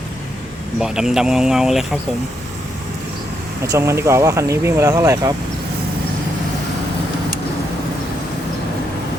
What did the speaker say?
เบาะดำๆเงาๆเลยครับผม มาชมกันดีกว่าว่าคันนี้วิ่งไปแล้วเท่าไหร่ครับ